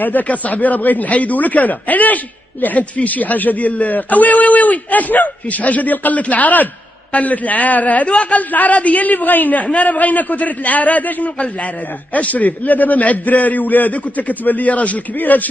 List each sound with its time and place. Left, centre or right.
0.0 s a man's voice: left